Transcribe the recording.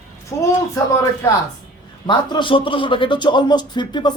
ফুল সালোয়ারের কাজ, মাত্র 1700 টাকা। এটা হচ্ছে অলমোস্ট 50%